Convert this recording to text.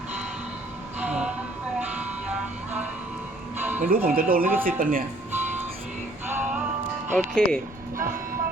ไม่รู้ผมจะโดนลิขสิทธิ์ปะเนี่ย โอเค.